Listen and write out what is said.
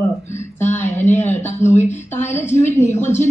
ใช่ อันนี้ตักนุ้ยตายแล้วชีวิตหนีคนชื่อ